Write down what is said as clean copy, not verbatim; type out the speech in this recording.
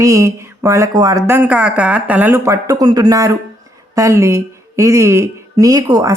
వాళ్లకు అర్థం కాక తలలు పట్టుకుంటున్నారు. తల్లి, ఇది నీకు.